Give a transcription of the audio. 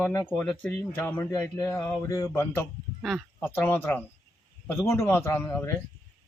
പറഞ്ഞാൽ കോലത്തിരിയും ചാമുണ്ടിയായിട്ടുള്ള ആ ഒരു ബന്ധം അത്രമാത്രമാണ്. അതുകൊണ്ട് മാത്രമാണ് അവരെ.